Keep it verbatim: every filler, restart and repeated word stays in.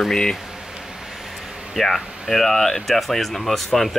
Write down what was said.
Me. Yeah, it, uh, it definitely isn't the most fun thing.